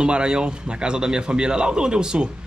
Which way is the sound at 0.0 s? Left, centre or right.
Right.